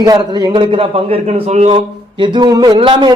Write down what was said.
அதிகாரத்துல எங்களுக்கு தான் பங்கு இருக்குன்னு சொல்லும். எதுவுமே எல்லாமே.